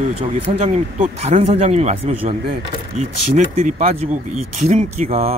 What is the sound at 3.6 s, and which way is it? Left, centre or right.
Speech, right.